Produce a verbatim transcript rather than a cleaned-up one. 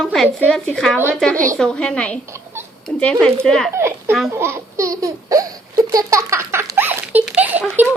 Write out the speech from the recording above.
ต้องแขวนเสื้อสิคะว่าจะไฮโซแค่ไหน คุณเจ๊แขวนเสื้อเอา